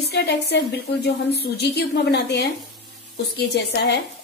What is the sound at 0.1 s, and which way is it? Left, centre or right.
A woman's voice, left.